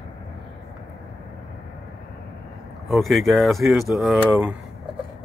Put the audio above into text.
Okay, guys, here's the